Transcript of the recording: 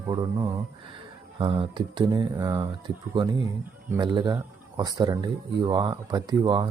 కూడాను తిప్పుతూనే తిప్పుకొని మెల్లగా వస్తారండి. ఈ ప్రతి వాహనం.